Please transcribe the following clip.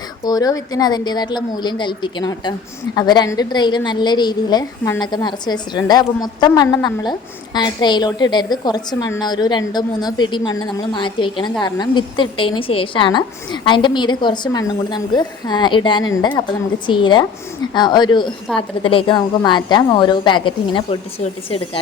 ഓരോ വിത്തിനും അതിന്റേതായിട്ടുള്ള മൂല്യം കൽപ്പിക്കണം കേട്ടോ. അപ്പോൾ രണ്ട് ട്രേയിൽ നല്ല രീതിയിൽ മണ്ണൊക്കെ നിറച്ച് വെച്ചിട്ടുണ്ട്. അപ്പോൾ മൊത്തം മണ്ണ് നമ്മൾ ട്രേയിലോട്ട് ഇടരുത്. കുറച്ച് മണ്ണ്, ഒരു രണ്ടോ മൂന്നോ പിടി മണ്ണ് നമ്മൾ മാറ്റി വയ്ക്കണം. കാരണം വിത്തിട്ടതിന് ശേഷമാണ് അതിന്റെ മീതെ കുറച്ച് മണ്ണും കൂടി നമുക്ക് ഇടാനുണ്ട്. അപ്പോൾ നമുക്ക് ചീര ഒരു പാത്രത്തിലേക്ക് നമുക്ക് മാറ്റാം. ഓരോ പാക്കറ്റ് ഇങ്ങനെ പൊട്ടിച്ച് പൊട്ടിച്ചെടുക്കാം.